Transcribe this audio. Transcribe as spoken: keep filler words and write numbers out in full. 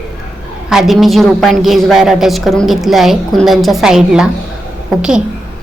आधी मी zero point gauge wire attach करून घेतलं आहे कुंदनच्या साईडला. ओके.